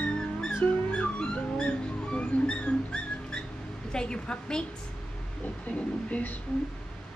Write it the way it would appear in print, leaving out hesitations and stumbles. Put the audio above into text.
Is that your pup mates? The thing in the basement.